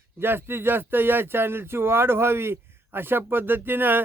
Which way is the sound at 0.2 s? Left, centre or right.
Right.